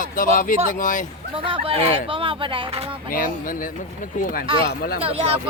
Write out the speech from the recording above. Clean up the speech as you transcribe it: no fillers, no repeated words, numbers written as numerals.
แต่ว่าวินจักหน่อย บ่มาบ่ได้บ่มาบ่ได้บ่มาบ่ได้ แม่นมันคู่กันตัวหมอลำกับ เจ้าอย่า